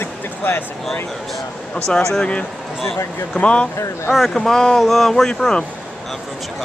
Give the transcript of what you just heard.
The classic, right? I'm sorry, say that again. Kamal? All right, Kamal, where are you from? I'm from Chicago.